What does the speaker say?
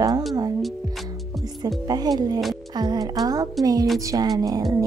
उससे पहले अगर आप मेरे चैनल।